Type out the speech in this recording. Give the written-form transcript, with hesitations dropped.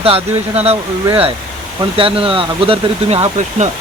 आता अधिवेशनाला वेळ आहे, पण त्या अगोदर तरी तुम्ही हा प्रश्न.